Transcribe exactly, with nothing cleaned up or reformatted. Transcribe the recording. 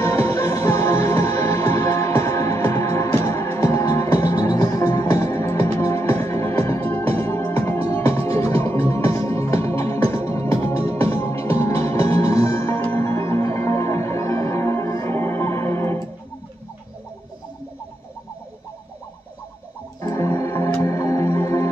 (no speech)